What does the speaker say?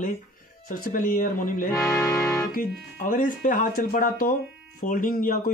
सबसे पहले ये हारमोनियम ले, क्योंकि अगर इस पे हाथ चल पड़ा तो फोल्डिंग या कोई।